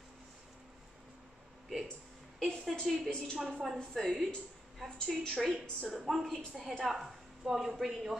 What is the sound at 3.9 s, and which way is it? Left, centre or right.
Speech, centre.